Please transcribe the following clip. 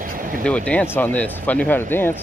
I could do a dance on this if I knew how to dance.